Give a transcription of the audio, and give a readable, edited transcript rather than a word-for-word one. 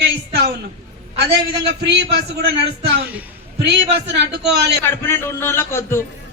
ఇస్తా ఉన్నాం. అదే విధంగా ఫ్రీ బస్సు కూడా నడుస్తా ఉంది. ఫ్రీ బస్సును అడ్డుకోవాలి, కడుపు నిండి ఉన్నోళ్ళకి వద్దు.